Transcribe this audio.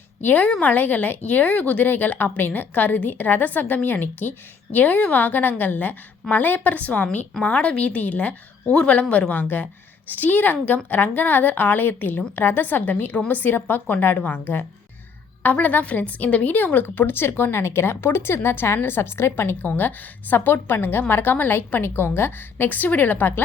7 மலைகளை 7 குதிரைகள் அப்படின்னு கருதி ரத சப்தமி அன்னைக்கு 7 வாகனங்களில் மலையப்பர் சுவாமி மாட வீதியில் ஊர்வலம் வருவாங்க. ஸ்ரீரங்கம் ரங்கநாதர் ஆலயத்திலும் ரத சப்தமி ரொம்ப சிறப்பாக கொண்டாடுவாங்க. அவ்வளோதான் ஃப்ரெண்ட்ஸ், இந்த வீடியோ உங்களுக்கு பிடிச்சிருக்கோன்னு நினைக்கிறேன். பிடிச்சிருந்தா சேனல் சப்ஸ்கிரைப் பண்ணிக்கோங்க, சப்போர்ட் பண்ணுங்கள், மறக்காமல் லைக் பண்ணிக்கோங்க. நெக்ஸ்ட் வீடியோவில் பார்க்கலாம்.